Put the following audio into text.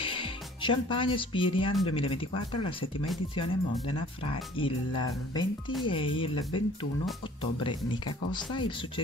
Champagne Experience 2024, la settima edizione a Modena fra il 20 e il 21 ottobre. Nikka Costa, il successo.